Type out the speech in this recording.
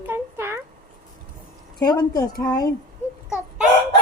เค้กวันเกิดใคร กับตั้ง